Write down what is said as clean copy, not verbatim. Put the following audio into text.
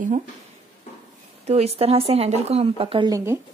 हूँ। तो इस तरह से हैंडल को हम पकड़ लेंगे।